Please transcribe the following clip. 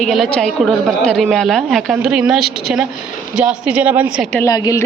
ಈಗೆಲ್ಲ ಚಾಯ್ ಕುಡೋರು ಬರ್ತಾರ್ರಿ ಮ್ಯಾಲ. ಯಾಕಂದ್ರೆ ಇನ್ನಷ್ಟು ಜನ ಜಾಸ್ತಿ ಜನ ಬಂದು ಸೆಟಲ್ ಆಗಿಲ್ರಿ.